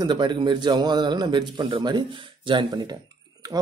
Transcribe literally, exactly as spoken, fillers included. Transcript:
இந்த பாயிண்ட்டுக்கு மெர்ஜ் ஆகும். அதனால நான் மெர்ஜ் பண்ணுற மாதிரி ஜாயின் பண்ணிட்டேன்.